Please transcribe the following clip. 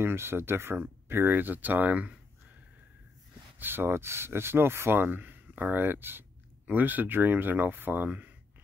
At different periods of time. So it's no fun, all right? Lucid dreams are no fun.